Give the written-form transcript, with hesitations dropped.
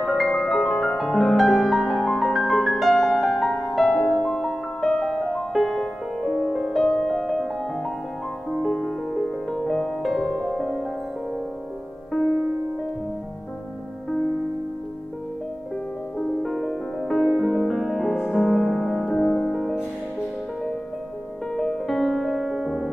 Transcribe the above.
(no speech)